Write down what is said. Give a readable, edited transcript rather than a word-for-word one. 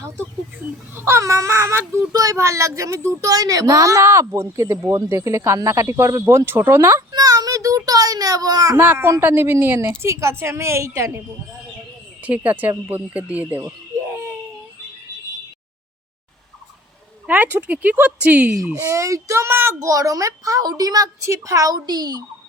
তাও তো খুব সুন্দর। ও মামা, আমার দুটোই ভাল লাগছে, আমি দুটোই নেব। না না, বোনকে দে, বোন দেখলে কান্নাকাটি করবে, বোন ছোট না। না, আমি দুটোই নেব। না, কোনটা নিবি নিয়ে নে। ঠিক আছে, আমি এইটা নেব। ঠিক আছে, আমি বোনকে দিয়ে দেবো। হ্যাঁ ছুটকি, কি করছিস? এই তো মা, গরমে ফাউডি মাখছি, ফাউডি।